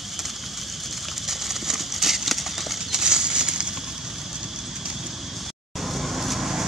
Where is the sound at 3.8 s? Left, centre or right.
Centre.